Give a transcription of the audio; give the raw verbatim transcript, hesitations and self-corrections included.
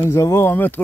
Nous avons à mettre.